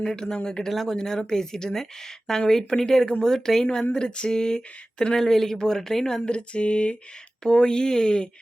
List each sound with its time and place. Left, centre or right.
0.0 s speech: centre
0.7 s speech: centre
3.9 s speech: left
6.3 s speech: left